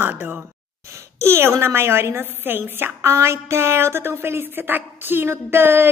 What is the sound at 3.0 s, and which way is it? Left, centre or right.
Music, right.